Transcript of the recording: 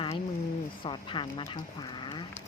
ายมือสอดผ่านมาทางขวา